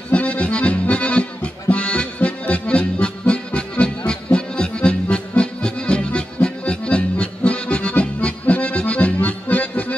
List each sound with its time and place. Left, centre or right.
0.1 s accordion: left